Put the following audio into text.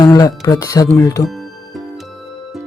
चांगला प्रतिसाद मिळतो.